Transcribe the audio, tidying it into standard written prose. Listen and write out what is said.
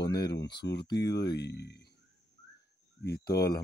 Poner un surtido y todas las.